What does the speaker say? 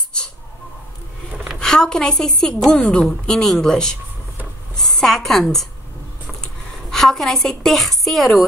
How can I say segundo in English? Second. How can I say terceiro?